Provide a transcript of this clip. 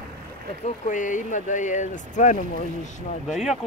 Pa toliko je ima da je stvarno možeš naći. Da iako.